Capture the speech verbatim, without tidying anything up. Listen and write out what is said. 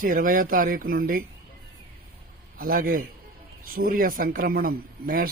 ఇరవయో తారీఖు నుండి అలాగే సూర్య సంక్రమణం మేష.